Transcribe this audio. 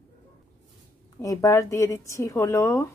এবার দিয়ে দিচ্ছি হলো